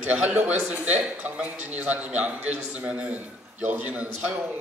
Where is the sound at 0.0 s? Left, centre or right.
Centre.